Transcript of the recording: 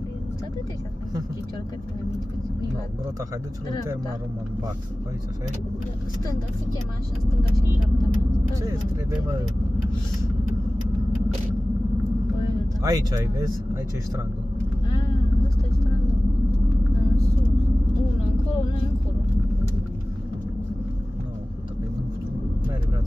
Ce atât să picior că tine minți pe No, Grota Haiducilor, Terma Roman Bat. Aici, așa e? Stânga, se cheamă așa, în stânga și în dreapta mea. Ce trebuie, mă? Aici ai, vezi? Aici e strandul. Ah, ăsta e strandul. În sus. Unul încolo, unul încolo. Nu, no, nu știu, n-are vrea.